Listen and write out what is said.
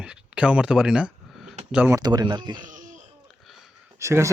খেয়াও মারতে পারি না, জাল মারতে পারি না আর কি। ঠিক আছে।